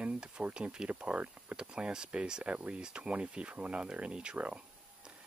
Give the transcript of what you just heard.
10 to 14 feet apart, with the plants spaced at least 20 feet from one another in each row.